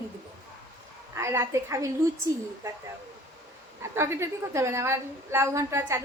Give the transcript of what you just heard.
দেবো। আর রাতে খাবি লুচি করতে হবে, আর তরকারি টরকারি করতে হবে না, আমার লাউ ঘন্টা চালু।